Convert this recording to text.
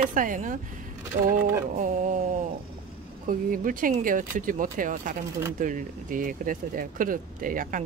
회사에는 또 거기 물 챙겨 주지 못해요, 다른 분들이. 그래서 제가 그릇에 약간.